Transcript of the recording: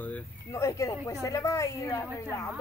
No, es que después se le va a ir arreglando.